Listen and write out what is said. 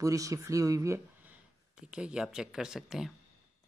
पूरी शिफली हुई हुई है, ठीक है, ये आप चेक कर सकते हैं।